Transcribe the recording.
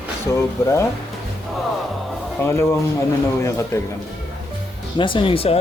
Sobra. Pangalawang ano na ho yan, Katekram. Nasaan yung isa?